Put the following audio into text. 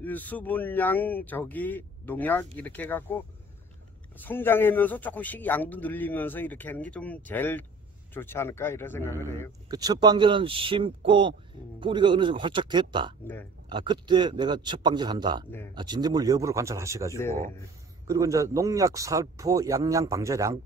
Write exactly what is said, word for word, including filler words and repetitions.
수분량, 저기 농약 이렇게 해갖고 성장하면서 조금씩 양도 늘리면서 이렇게 하는 게 좀 제일 좋지 않을까 이런 생각을 해요. 그 첫 방제는 심고 음. 뿌리가 어느 정도 활짝 됐다. 네. 아, 그때 내가 첫 방제를 한다. 네. 아, 진딧물 여부를 관찰하셔가지고. 네. 그리고 이제 농약 살포 양량 방제량.